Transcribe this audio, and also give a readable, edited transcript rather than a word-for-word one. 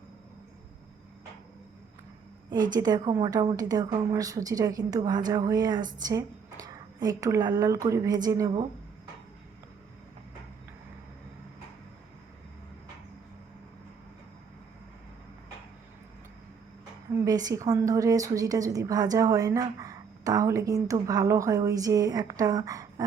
এই যে দেখো মোটামুটি দেখো আমার সুজিটা কিন্তু ভাজা হয়ে আসছে। একটু লাল লাল করে ভেজে নেব। বেশিক্ষণ ধরে সুজিটা যদি ভাজা হয় না তাহলে কিন্তু ভালো হয়, ওই যে একটা।